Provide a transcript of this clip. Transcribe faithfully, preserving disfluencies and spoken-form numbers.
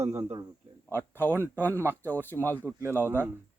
संत्र तुटले. अठ्ठावन्न टन मागच्या वर्षी माल तुटलेला होता. हम्म.